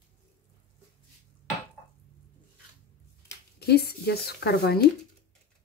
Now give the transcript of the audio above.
كيس ديال السكر فاني.